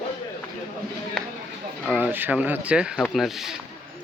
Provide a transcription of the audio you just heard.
আর সামনে হচ্ছে আপনার।